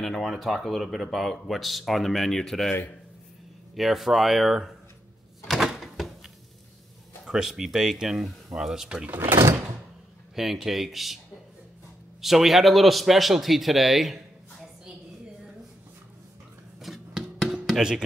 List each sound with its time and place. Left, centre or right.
0.0 s speech: centre
3.7 s speech: centre
5.5 s door: centre
7.2 s speech: centre
9.0 s speech: right
9.3 s door: right
10.3 s speech: centre
12.2 s speech: centre
16.8 s music: centre
17.6 s speech: centre